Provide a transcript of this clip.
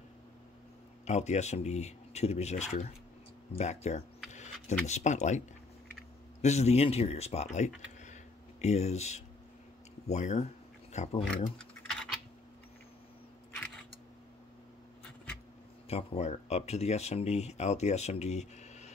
Out the SMD to the resistor, back there. Then the spotlight, this is the interior spotlight, is wire, copper wire, copper wire up to the SMD, out the SMD.